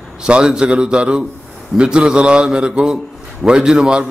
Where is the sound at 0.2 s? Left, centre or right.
Centre.